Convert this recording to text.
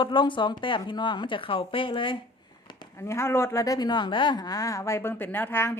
ลดลงสองแต้มพี่น้องมันจะเข้าเป๊ะเลย อันนี้เฮาลดแล้วเด้อพี่น้องเด้อเอาไว้เบิ่งเป็นแนวทาง